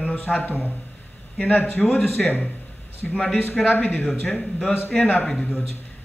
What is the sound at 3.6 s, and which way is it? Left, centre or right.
Speech, left.